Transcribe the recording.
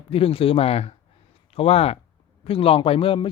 ที่เพิ่งซื้อมา เพราะว่าเพิ่งลองไปเมื่อไม่